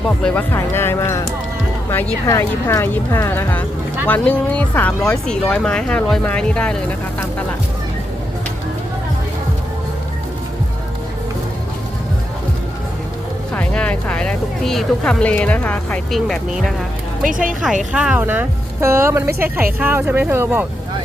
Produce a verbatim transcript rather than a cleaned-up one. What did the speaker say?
บอกเลยว่าขายง่ายมาก มายี่ห้ายี่ห้ายี่ห้านะคะ วันหนึงนี่สามร้อยสี่ร้อยไม้ห้าร้อยไม้นี่ได้เลยนะคะ ตามตลาด ขายง่ายขายได้ทุกที่ทุกทำเลนะคะ ขายปิ้งแบบนี้นะคะ ไม่ใช่ไข่ข้าวนะ เธอมันไม่ใช่ไข่ข้าวใช่ไหมเธอบอก